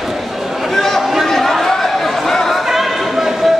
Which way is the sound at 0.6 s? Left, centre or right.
Centre.